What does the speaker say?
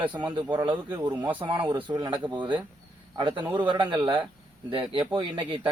சுமந்து போற அளவுக்கு ஒரு மோசமான ஒரு சூழல் நடக்க போகுது. அடுத்த 100 வருடங்கள்ல இந்த எப்போ இன்னைக்கு.